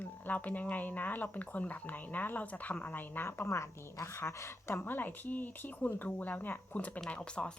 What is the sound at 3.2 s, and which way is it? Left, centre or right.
Speech, left.